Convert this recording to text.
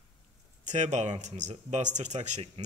T bağlantımızı bastır tak şeklinde.